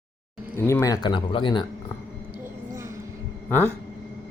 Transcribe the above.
Ini main akan apa pula nak? Pizza. Hah?